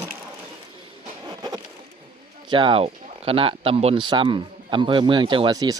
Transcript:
เจ้าคณะตำบลซำอำเภอเมืองจังหวัดศรีส